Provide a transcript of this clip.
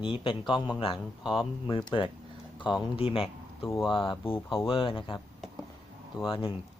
นี้เป็นกล้องมองหลังพร้อมมือเปิดของ D-Max ตัว Blue Power นะครับ ตัว